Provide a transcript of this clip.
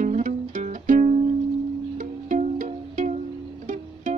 (no speech)